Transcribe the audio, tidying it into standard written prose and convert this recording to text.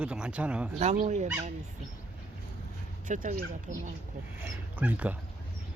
도 많잖아. 나무에 많이 있어. 저쪽에가 더 많고. 그러니까.